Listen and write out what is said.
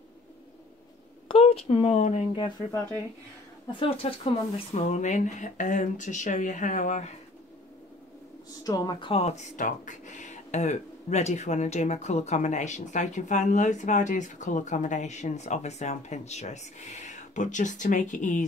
Good morning, everybody. I thought I'd come on this morning to show you how I store my cardstock ready for when I do my colour combinations. Now you can find loads of ideas for colour combinations obviously on Pinterest, but just to make it